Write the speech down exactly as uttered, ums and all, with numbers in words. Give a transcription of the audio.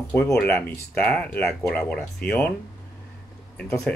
Juego la amistad, la colaboración. Entonces,